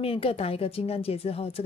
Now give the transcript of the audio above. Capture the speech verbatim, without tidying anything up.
面各打一个金刚结之后，这个。